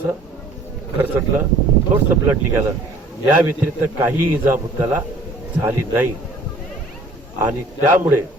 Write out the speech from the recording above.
खरचटलं, थोडस ब्लड निघालं. या व्यतिरिक्त काही इजा बुद्धाला झाली नाही आणि त्यामुळे.